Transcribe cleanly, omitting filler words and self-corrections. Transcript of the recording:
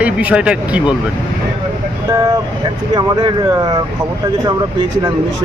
এই বিষয়টা কি বলবেন? এটা অ্যাকচুয়ালি আমাদের খবরটা যেটা আমরা পেয়েছিলাম।